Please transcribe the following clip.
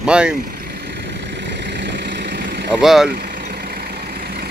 מים, אבל.